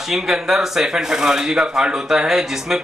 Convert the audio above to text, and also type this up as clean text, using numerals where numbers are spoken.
Machine के अंदर siphon technology का फॉल्ट होता है, जिसमें।